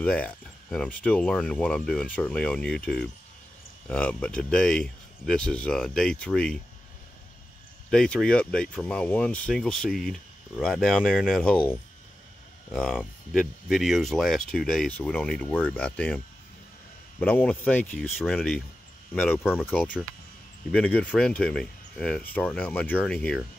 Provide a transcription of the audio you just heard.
That, and I'm still learning what I'm doing, certainly on YouTube. But today, this is day three update for my one single seed right down there in that hole. Did videos the last 2 days, so we don't need to worry about them. But I want to thank you, Serenity Meadow Permaculture. You've been a good friend to me, starting out my journey here.